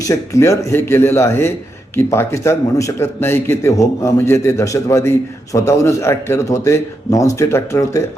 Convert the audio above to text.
Clear हे केलेलं आहे की पाकिस्तान म्हणू शकत नाही की ते म्हणजे ते दहशतवादी स्वतःहूनच ॲक्ट करत होते, non state actor होते.